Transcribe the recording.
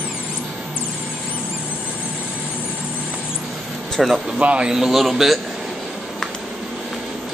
Turn up the volume a little bit.